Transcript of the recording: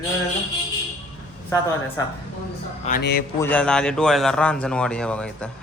7 वाजले, 7. आणि पूजाला आले डोळ्याला रांजणवाडी. हे बघा इथं.